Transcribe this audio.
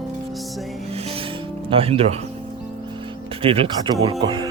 아, 힘들어. 드릴을 가지고 올걸.